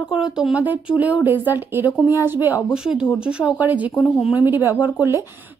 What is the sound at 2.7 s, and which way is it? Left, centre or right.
Speech, centre.